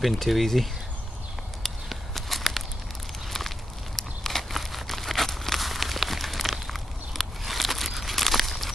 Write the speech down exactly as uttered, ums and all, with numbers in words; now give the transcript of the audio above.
Been too easy.